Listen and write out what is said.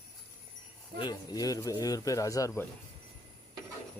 இவர் பேர் அசார் பாய்.